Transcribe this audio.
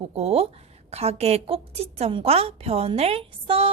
보고 각의 꼭지점과 변을 써.